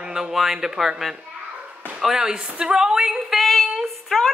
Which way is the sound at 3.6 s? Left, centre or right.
Centre.